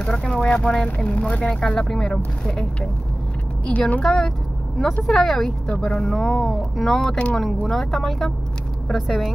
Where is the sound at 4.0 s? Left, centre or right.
Centre.